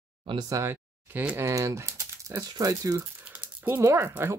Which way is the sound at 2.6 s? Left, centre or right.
Right.